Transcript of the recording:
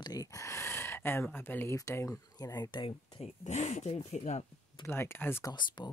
I believe. Don't take that like as gospel.